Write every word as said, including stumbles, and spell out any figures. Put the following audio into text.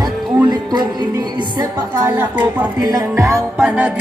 Ulit kong iniisip, akala ko parte lang ng panaginip.